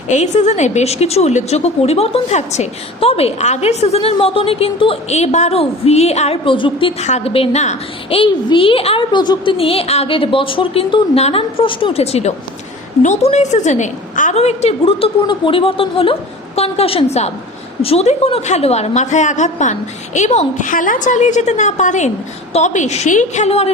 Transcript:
এই সিজনে বেশ কিছু উল্লেখযোগ্য পরিবর্তন থাকছে, তবে আগের সিজনের মতনই কিন্তু এবারও ভিএআর প্রযুক্তি থাকবে না। এই ভিএআর প্রযুক্তি নিয়ে আগের বছর কিন্তু নানান প্রশ্ন উঠেছিল। নতুন এই সিজনে আরও একটি গুরুত্বপূর্ণ পরিবর্তন হলো কনকাশন সাব। যদি কোনো খেলোয়াড় মাথায় আঘাত পান এবং খেলা চালিয়ে যেতে না পারেন, তবে সেই খেলোয়াড়ের